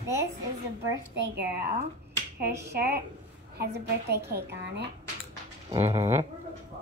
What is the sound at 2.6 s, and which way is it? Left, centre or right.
A woman's voice, right.